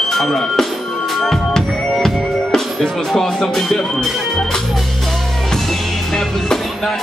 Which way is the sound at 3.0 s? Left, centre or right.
Centre.